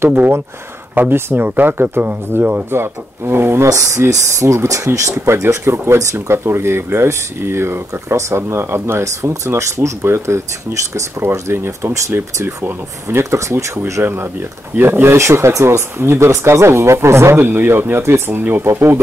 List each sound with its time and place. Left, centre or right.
0.1 s speech: right
3.6 s speech: right
9.0 s speech: right
14.0 s speech: right
15.1 s speech: right